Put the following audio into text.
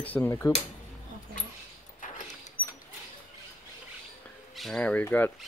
In the coop. Okay. All right, we've got